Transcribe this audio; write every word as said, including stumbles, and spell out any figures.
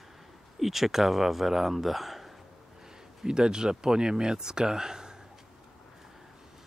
I ciekawa weranda. Widać, że po niemiecka.